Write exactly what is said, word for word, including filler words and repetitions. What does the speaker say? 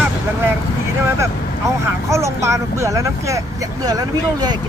แบบแรงๆทีได้ไหมแบบเอาหามเข้าโรงพยาบาลเบื่อแล้วน้ำเกลือเบื่อแล้วน้ำพริกลงเรืออยากกิน